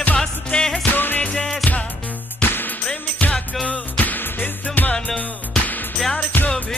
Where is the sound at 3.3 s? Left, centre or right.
Left.